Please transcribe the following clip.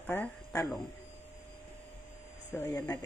Talong. So, ayan na.